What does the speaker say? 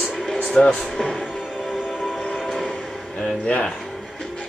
Stuff. And yeah.